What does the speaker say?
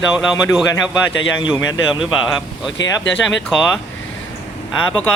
เรามาดูกันครับว่าจะยังอยู่เหมือนเดิมหรือเปล่าครับโอเคครับเดี๋ยวช่างเพชรขอ ประกอบ